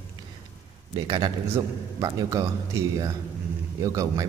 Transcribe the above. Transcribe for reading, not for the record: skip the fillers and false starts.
Để cài đặt ứng dụng bạn yêu cầu thì yêu cầu máy.